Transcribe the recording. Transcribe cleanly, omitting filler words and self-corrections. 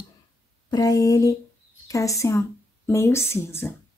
Pra ele ficar assim, ó, meio cinza.